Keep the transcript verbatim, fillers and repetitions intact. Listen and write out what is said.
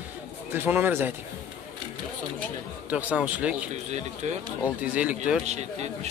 Telefon nomeringizni ayting. To'qson uchlik. To'qson uchlik. Olti yuz ellik to'rt. Olti yuz ellik to'rt. Yetmish yetti.